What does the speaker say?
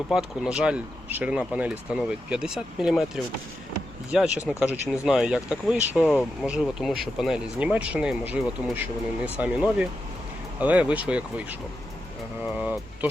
Випадку, на жаль, ширина панелі становить 50 мм. Я, чесно кажучи, не знаю, як так вийшло. Можливо, тому що панелі з Німеччини, можливо, тому що вони не самі нові, але вийшло як вийшло. То,